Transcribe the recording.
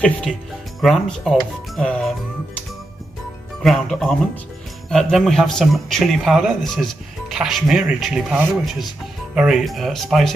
50 grams of ground almonds. Then we have some chili powder. This is Kashmiri chili powder, which is very spicy.